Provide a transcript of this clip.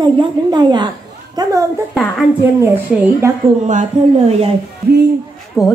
Giác đến đây ạ. Cảm ơn tất cả anh chị em nghệ sĩ đã cùng theo lời duyên của.